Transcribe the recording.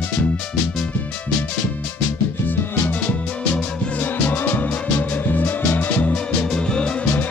(no speech)